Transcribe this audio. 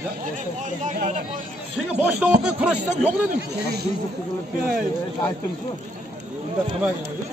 Senga boshda o'qib kurashsam yo'q dedim. Aytdim-ku. Unda qilmagin.